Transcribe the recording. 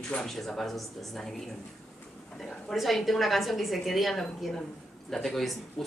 Liczyłam się za bardzo z zdaniem innych. Por eso tengo una canción que dice que digan lo que quieran. Dlatego jest.